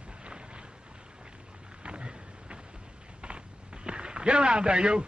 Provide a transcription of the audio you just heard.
Get around there, you.